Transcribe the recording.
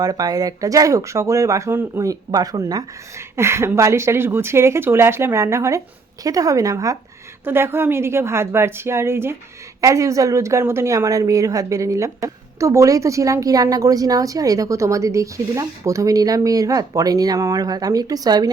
পায়ের একটা, যাই হোক সকলের বাসন, ওই বাসন না, বালিশ টালিশ গুছিয়ে রেখে চলে আসলাম রান্নাঘরে। খেতে হবে না ভাত। তো দেখো আমি এদিকে ভাত বাড়ছি, আর এই যে অ্যাজ ইউজুয়াল রোজগার মতনই আমার আর মেয়ের ভাত বেড়ে নিলাম। তো বলেই তো ছিলাম কি রান্না করেছি না হচ্ছে, আর এ দেখো তোমাদের দেখিয়ে দিলাম। প্রথমে নিলাম মেয়ের ভাত, পরে নিলাম আমার ভাত। আমি একটু সয়াবিন।